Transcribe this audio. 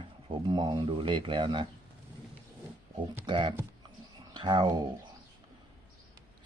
ผมมองดูเลขแล้วนะ โอกาส เข้า